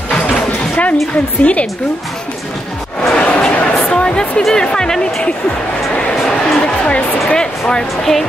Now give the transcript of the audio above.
Damn, you conceded, boo. So I guess we didn't find anything in Victoria's Secret or Pink.